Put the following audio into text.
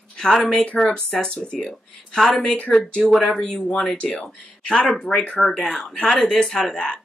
How to make her obsessed with you, how to make her do whatever you want to do, how to break her down, how to this, how to that.